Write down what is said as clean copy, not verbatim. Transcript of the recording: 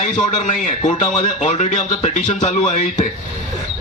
काहीच ऑर्डर नाही आहे कोर्टामध्ये. ऑलरेडी आमचं पेटिशन चालू आहे इथे.